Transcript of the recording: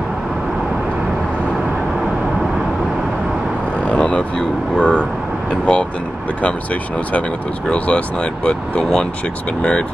I don't know if you were involved in the conversation I was having with those girls last night, but the one chick's been married